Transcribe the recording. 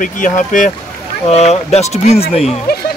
कि यहाँ पे डस्टबिन्स नहीं है।